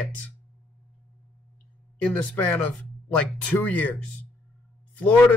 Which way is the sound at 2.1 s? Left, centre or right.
Left.